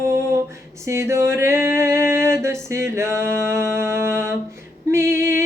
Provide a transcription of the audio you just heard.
си, до, ре, до, си, ля, ми.